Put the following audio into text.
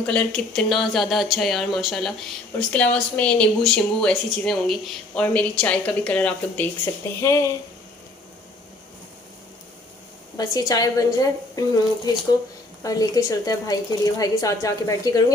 Colour कितना ज़्यादा अच्छा है यार माशाल्लाह। और उसके अलावा उसमें नींबू शिम्बू ऐसी चीज़ें होंगी। और मेरी चाय का भी कलर आप लोग देख सकते हैं। बस ये चाय बन जाए फिर इसको लेके चलता है भाई के लिए, भाई के साथ जाके बैठ के करूँगी।